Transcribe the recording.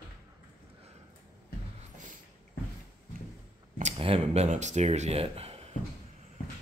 I haven't been upstairs yet.